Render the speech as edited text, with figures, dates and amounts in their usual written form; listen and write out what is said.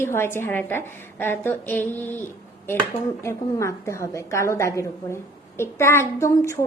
হয় চেহারাটা। তো এই এরকম এরকম মাখতে হবে কালো দাগের উপরে। এটা একদম ছোট।